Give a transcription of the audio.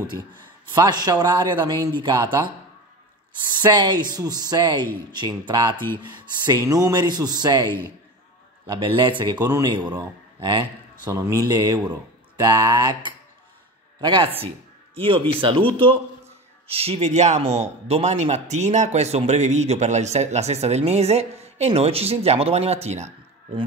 Fascia oraria da me indicata, 6 su 6 centrati, 6 numeri su 6. La bellezza è che con un euro, sono 1000 euro. Tac. Ragazzi, io vi saluto, ci vediamo domani mattina. Questo è un breve video per la sesta del mese e noi ci sentiamo domani mattina. Un